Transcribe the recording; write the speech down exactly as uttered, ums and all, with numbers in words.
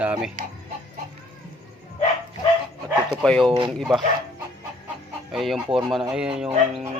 Dami. At ito pa yung iba. Ay yung forma na, ay yung.